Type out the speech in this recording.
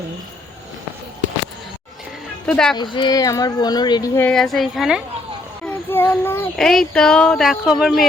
তো দেখো, এই যে আমার বোনও রেডি হয়ে গেছে এইখানে। এই তো দেখো আমার মেয়ে।